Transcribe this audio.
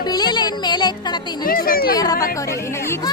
ಬಿಳಿ ಲೈನ್ ಮೇಲೆ ಎತ್ಕೊಳತ್ತೆ, ಇನ್ನೊಂಚೂರು ಕ್ಲಿಯರ್ ಆಗ್ಬೇಕವ್ರಿ. ಈಗ.